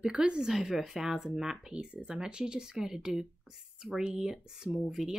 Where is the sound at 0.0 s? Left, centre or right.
Centre.